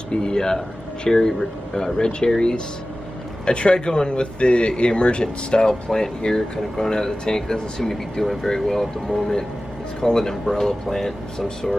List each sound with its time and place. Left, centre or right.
0.1 s speech: centre